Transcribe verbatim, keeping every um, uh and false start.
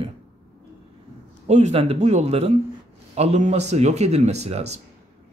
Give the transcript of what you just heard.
O yüzden de bu yolların alınması, yok edilmesi lazım.